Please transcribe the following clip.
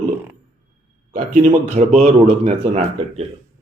काकीने मग घरभर ओळखण्याचं नाटक केलं.